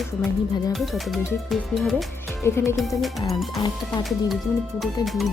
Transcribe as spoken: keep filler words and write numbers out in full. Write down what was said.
সময় নিয়ে ভাজা হবে তত বেশি ক্রিসপি হবে। এখানে কিন্তু আমি আরেকটা পার্টও দিয়ে দিচ্ছি, মানে পুরোটা দিয়ে।